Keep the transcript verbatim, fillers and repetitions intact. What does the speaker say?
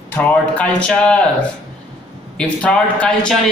Throat culture. If throat culture